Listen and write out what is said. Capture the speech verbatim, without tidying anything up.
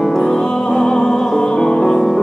Там.